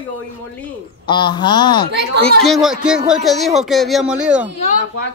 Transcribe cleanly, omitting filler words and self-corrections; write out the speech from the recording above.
Y molí. Ajá. ¿Y quién fue el que dijo que había molido? Yo.